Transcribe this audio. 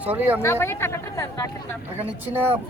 Sorry, আমি টাকা নিচ্ছি না।